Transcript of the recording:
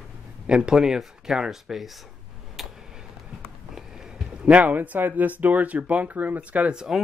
And plenty of counter space. Now, inside this door is your bunk room. It's got its own